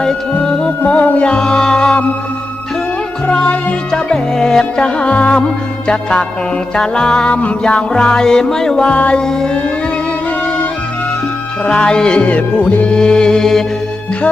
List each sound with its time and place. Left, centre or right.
0.0 s music: centre
3.2 s music: centre
11.6 s music: centre